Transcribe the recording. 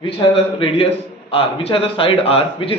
which has a radius r, which has a side r, which is